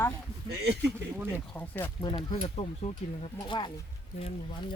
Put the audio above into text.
โอ้เนี่ยของแซ่บมื้อนั้นเพิ่งกระต้มสู้กินนะครับ เมื่อวานนี่ เงินหมู่บ้าน